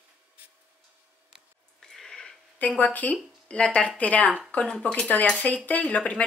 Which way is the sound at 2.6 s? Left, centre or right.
Left.